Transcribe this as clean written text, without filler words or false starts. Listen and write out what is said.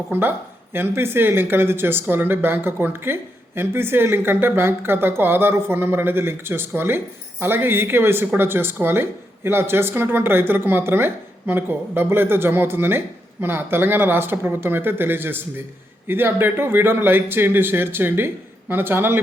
తప్పకుండా NPCI link అనేది చేసుకోవాలండి బ్యాంక్ అకౌంట్కి. ఎన్పిసిఐ లింక్ అంటే బ్యాంక్ ఖాతాకు ఆధారు, ఫోన్ నెంబర్ అనేది లింక్ చేసుకోవాలి. అలాగే ఈకేవైసీ కూడా చేసుకోవాలి. ఇలా చేసుకున్నటువంటి రైతులకు మాత్రమే మనకు డబ్బులు అయితే జమ అవుతుందని మన తెలంగాణ రాష్ట్ర ప్రభుత్వం అయితే తెలియజేసింది. ఇది అప్డేటు. వీడియోను లైక్ చేయండి, షేర్ చేయండి. మన ఛానల్ని.